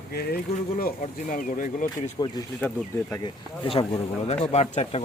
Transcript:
এই গরুগুলো অরিজিনাল গরু, এগুলো 30-35 লিটার দুধ দিয়ে থাকে এসব গরুগুলো। দেখো বাট চারটা।